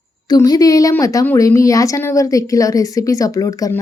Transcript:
तुम्ही दिलेल्या मतामुळे मी या चॅनलवर देखील रेसिपीज अपलोड करणार.